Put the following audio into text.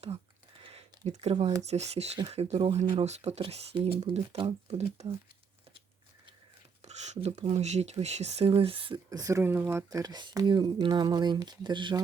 Так. Відкриваються всі шляхи дороги на розпад Росії. Буде так, буде так. Прошу, допоможіть вищі сили зруйнувати Росію на маленькій державі.